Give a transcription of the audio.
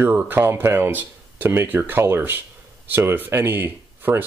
Compounds to make your colors. So if any, for instance,